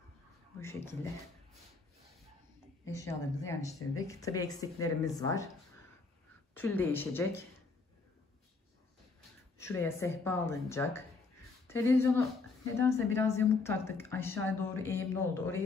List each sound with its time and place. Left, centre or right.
0.6 s a woman's voice: centre
2.9 s a woman's voice: centre
6.5 s speech: centre
9.6 s a woman's voice: centre